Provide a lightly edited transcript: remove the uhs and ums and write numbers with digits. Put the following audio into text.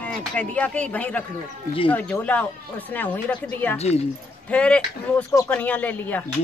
कह दिया कि वहीं रख लो, तो झोला उसने वहीं रख दिया। जी जी। फिर उसको कन्या ले लिया।